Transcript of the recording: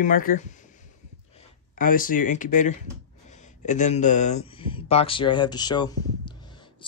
Marker, obviously your incubator, and then the box here I have to show.